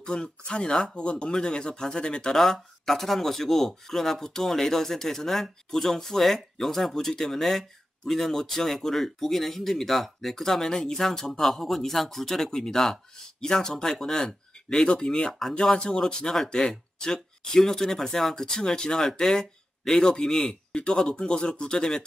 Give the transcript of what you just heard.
높은 산이나 혹은 건물 등에서 반사됨에 따라 나타나는 것이고, 그러나 보통 레이더 센터에서는 보정 후에 영상을 보여주기 때문에 우리는 뭐 지형 에코를 보기는 힘듭니다. 네, 그 다음에는 이상 전파 혹은 이상 굴절 에코입니다. 이상 전파 에코는 레이더 빔이 안정한 층으로 지나갈 때, 즉 기온역전이 발생한 그 층을 지나갈 때 레이더 빔이 밀도가 높은 곳으로 굴절됨에